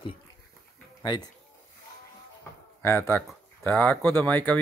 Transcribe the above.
Ti. Ajde. E, tako. Tako da majka.